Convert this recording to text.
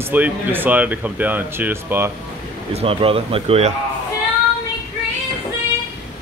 Sleep, decided to come down and cheer us back. He's my brother, my kuya. Tell me crazy.